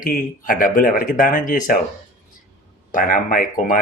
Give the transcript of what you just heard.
ఆ డబ్బులు ఎవరికి దానం చేశావు? పనమ్మాయి కుమారి.